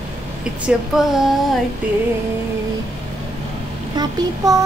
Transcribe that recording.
It's your birthday. Happy.